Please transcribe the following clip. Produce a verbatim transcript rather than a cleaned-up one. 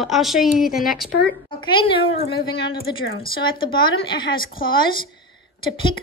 I'll show you the next part. Okay, now we're moving on to the drone. So at the bottom, it has claws to pick